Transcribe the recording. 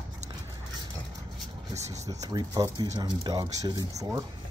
This is the three puppies I'm dog sitting for.